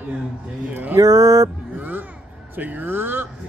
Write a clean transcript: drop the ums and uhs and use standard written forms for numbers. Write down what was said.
Yerp. Yerp. Say yerp.